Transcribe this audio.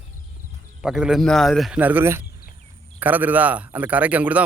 பக்கத்தில் என்ன அது என்ன இருக்குங்க, கரை தெரியுதா? அந்த கரைக்கு அங்கிட்டு தான்.